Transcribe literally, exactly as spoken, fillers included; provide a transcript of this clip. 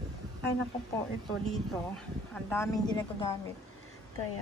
Ay, naku po, ito dito. Ang daming hindi nagagamit. Kaya,